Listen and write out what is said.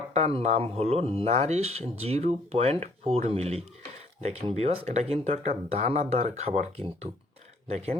তার নাম হলো নারিশ 0.4 মিলি। দেখেন ভিউয়ার্স, এটা কিন্তু একটা দানাদার খাবার কিন্তু। দেখেন।